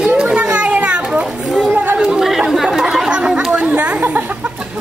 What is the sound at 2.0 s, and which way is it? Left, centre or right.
Chatter, centre.